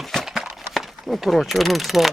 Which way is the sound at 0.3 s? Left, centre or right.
Centre.